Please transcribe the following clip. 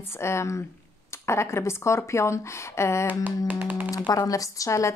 Rak, ryby, skorpion, baran, lew, strzelec.